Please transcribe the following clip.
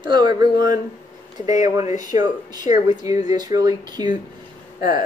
Hello everyone. Today I want to share with you this really cute